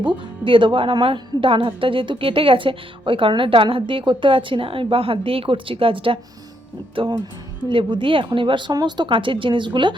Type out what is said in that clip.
দিয়ে দেবো। আর আমার ডান হাতটা যেহেতু কেটে গেছে, ওই কারণে ডান হাত দিয়ে করতে পারছি না, আমি বাঁ হাত দিয়েই করছি কাজটা। তো লেবু দিয়ে এখন এবার সমস্ত কাঁচের জিনিসগুলো।